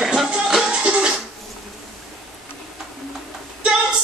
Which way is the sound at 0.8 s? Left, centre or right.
Right.